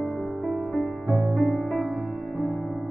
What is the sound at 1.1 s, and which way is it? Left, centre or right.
Music, centre.